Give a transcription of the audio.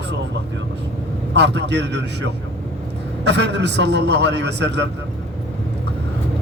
Resulallah diyorlar. Artık geri dönüş yok. Efendimiz sallallahu aleyhi ve sellem.